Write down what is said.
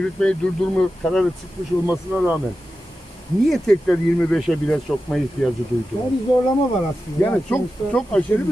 Yürütmeyi durdurma kararı çıkmış olmasına rağmen niye tekrar 25'e 1'e sokma ihtiyacı duydular? Yani bir zorlama var aslında. Yani çok çok aşırı.